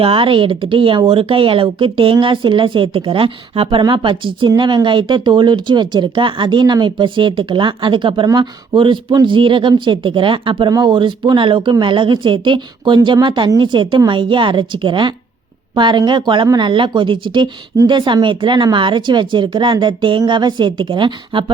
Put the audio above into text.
ஜாரை எடுத்துகிட்டு என் ஒரு கை அளவுக்கு தேங்காய் சில்லை சேர்த்துக்கிறேன். அப்புறமா சின்ன வெங்காயத்தை தோலுரித்து வச்சுருக்கேன், அதையும் நம்ம இப்போ சேர்த்துக்கலாம். அதுக்கப்புறமா ஒரு ஸ்பூன் ஜீரகம் சேர்த்துக்கிறேன். அப்புறமா ஒரு ஸ்பூன் அளவுக்கு மிளகு சேர்த்து கொஞ்சமாக தண்ணி சேர்த்து மைய அரைச்சிக்கிறேன். பாருங்கள், குழம்பு நல்லா கொதிச்சுட்டு இந்த சமயத்தில் நம்ம அரைச்சி வச்சுருக்கிற அந்த தேங்காவை சேர்த்துக்கிறேன். அப்புறம்.